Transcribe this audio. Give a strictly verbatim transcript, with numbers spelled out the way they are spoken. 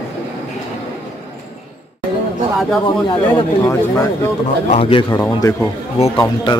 आज मैं इतना आगे खड़ा हूँ, देखो वो काउंटर।